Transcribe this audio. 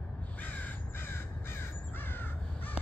(no speech)